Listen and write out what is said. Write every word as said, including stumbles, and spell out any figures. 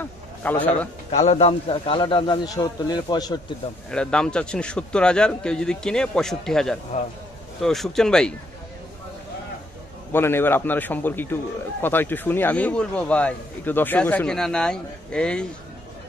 কালো সাদা। কালো দাম, কালো দাম দাম সত্তর, নিলে পঁয়ষট্টির দাম। এটার দাম চাচ্ছেন সত্তর হাজার, কেউ যদি কিনে পঁয়ষট্টি হাজার। হ্যাঁ। তো সুখচান ভাই বলেন এবার আপনার সম্পর্কে একটু কথা একটু শুনি। আমি কি বলবো ভাই, একটু দর্শক বেচা কেনা নাই এই।